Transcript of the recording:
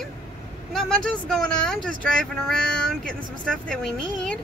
Not much else going on, just driving around, getting some stuff that we need.